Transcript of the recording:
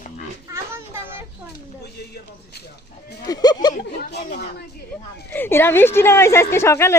এরা বৃষ্টি নামাইছে আজকে সকালে।